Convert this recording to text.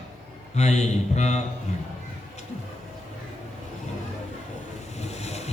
ให้พระ